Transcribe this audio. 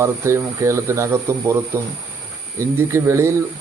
വാർത്തയും കേരളത്തിനകത്തും പുറത്തും ഇന്ത്യക്ക് വെളിയിൽ.